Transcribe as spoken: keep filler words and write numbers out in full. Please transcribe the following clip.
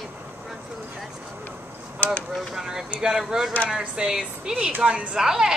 Run through, that's a road. A roadrunner. If you got a roadrunner, say Speedy Gonzales.